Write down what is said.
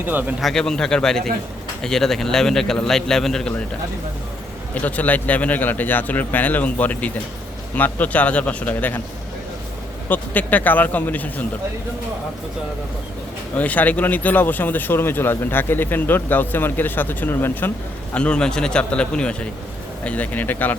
নিতে পারবেন ঢাকা এবং ঢাকার বাইরে থেকে। এই যে এটা দেখেন, lavender colour, light lavender colour. এটা এটা হচ্ছে লাইট ল্যাভেন্ডার কালারটা, এই যে আঁচলের প্যানেল এবং বডির ডিজাইন, মাত্র 4500 টাকা। দেখেন প্রত্যেকটা কালার কম্বিনেশন সুন্দর। এই শাড়িগুলো নিতে হলে অবশ্যই আমাদের শোরুমে চলে আসবেন, ঢাকা এলিফেন্ট রোড, গাউসিয়া মার্কেটের সাথে হচ্ছে নূর ম্যানশন, আর নূর ম্যানশনের চারতলায় পূর্ণিমা শাড়ি। এই যে দেখেন এটা কালার।